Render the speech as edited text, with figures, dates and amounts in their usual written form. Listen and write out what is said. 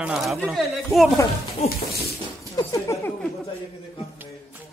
अपना। ओ।